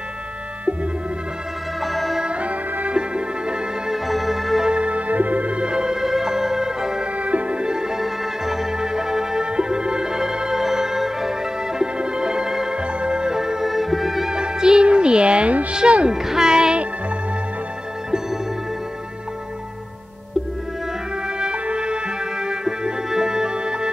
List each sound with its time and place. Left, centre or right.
1.8 s music: centre
2.2 s music: right
3.9 s music: centre
4.6 s music: right
7.2 s music: right
7.6 s music: centre
14.3 s music: centre
16.1 s music: centre
21.4 s music: right